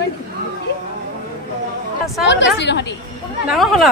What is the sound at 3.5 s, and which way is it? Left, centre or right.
Speech, centre.